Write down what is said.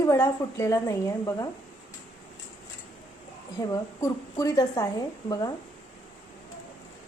वडा फुटलेला नाही आहे बघा. हे बघा, कुरकुरीत असं आहे बघा.